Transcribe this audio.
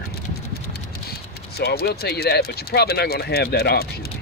So I will tell you that, but you're probably not going to have that option.